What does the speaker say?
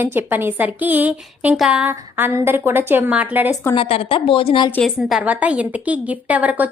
అని చెప్పనేసరికి ఇంకా అందరు కూడా మాట్లాడేసుకున్న తర్వాత భోజనాలు చేసిన తర్వాత ఇంతకీ గిఫ్ట్ ఎవరికి.